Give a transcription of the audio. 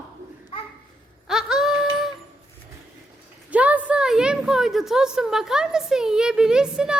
Aa! Can sana yem koydu Tosun, bakar mısın? Yiyebilirsin.